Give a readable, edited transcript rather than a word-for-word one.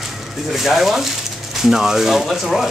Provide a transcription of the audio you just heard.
Is it a gay one? No. Oh, that's all right.